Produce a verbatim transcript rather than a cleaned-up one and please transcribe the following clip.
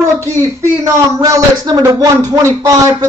Rookie Phenom Relics, number to one twenty-five for